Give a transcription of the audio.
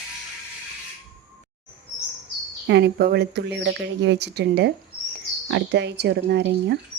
ഞാനിപ്പോൾ വെളുത്തുള്ളി ഇവിടെ കഴുകി വെച്ചിട്ടുണ്ട്. അടുത്തായി ചെറുനാരങ്ങ.